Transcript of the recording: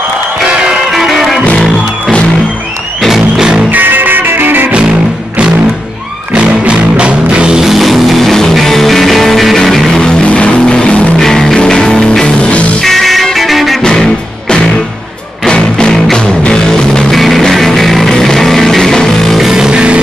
(no speech)